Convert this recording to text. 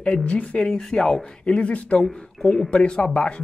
É diferencial. Eles estão com o preço abaixo.